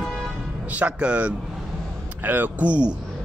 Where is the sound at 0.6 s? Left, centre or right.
Right.